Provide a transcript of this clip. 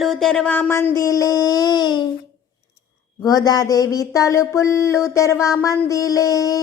తెరవమందిలే, Godadevi తలుపుళ్ళు తెరవమందిలే.